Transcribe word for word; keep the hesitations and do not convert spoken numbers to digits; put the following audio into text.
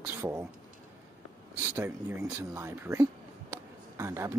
For Stoke Newington Library and Abingdon.